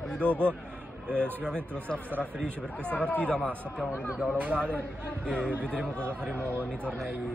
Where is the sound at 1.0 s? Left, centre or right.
Right.